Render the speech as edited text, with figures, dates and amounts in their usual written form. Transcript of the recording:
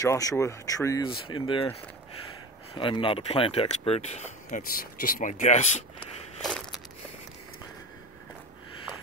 Joshua trees in there. I'm not a plant expert. That's just my guess.